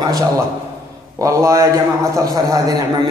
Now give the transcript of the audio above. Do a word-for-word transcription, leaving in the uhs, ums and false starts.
ما شاء الله. والله يا جماعة الخير هذه نعمة.